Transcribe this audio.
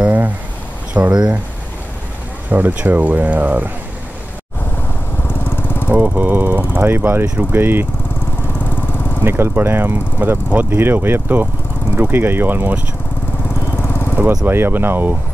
6:30 हो गए हैं यार। ओहो भाई बारिश रुक गई, निकल पड़े हम, मतलब बहुत धीरे हो गई अब तो, रुकी गई ऑलमोस्ट। तो बस भाई अब ना हो।